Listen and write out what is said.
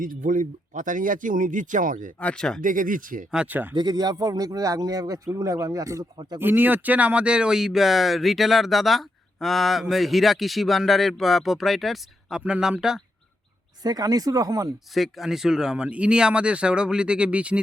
বলে পাতা নিয়ে যাচ্ছি, উনি দিচ্ছে আমাকে। আচ্ছা। দেখে দিচ্ছে। আচ্ছা। দেখে দেওয়ার পর উনি বললেন, আপনি একবার চলুন একবার, আমি এত তো খরচা করছি। ইনি হচ্ছেন আমাদের ওই রিটেলার দাদা, হীরা কৃষি ভান্ডারের প্রোপ্রাইটার্স। আপনার নামটা? শেখ আনিসুর রহমান। শেখ আনিসুল রহমান। ইনি আমাদের শেওড়াফুলি থেকে বীজ।